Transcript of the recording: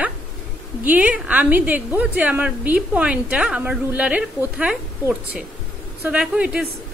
গিয়ে আমি দেখব যে আমার বি পয়েন্টটা আমার রুলারের কোথায় পড়ছে। সো দেখো, it is.